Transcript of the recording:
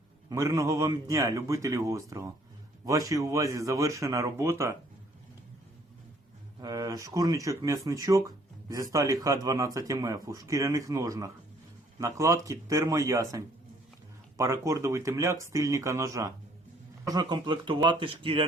Мирного вам дня, любителі гострого. Вашій увазі завершена робота. Шкурничок-м'ясничок зі сталі Х12МФ у шкіряних ножнах. Накладки термоясень. Паракордовий темляк стильника ножа. Можна комплектувати шкіряний.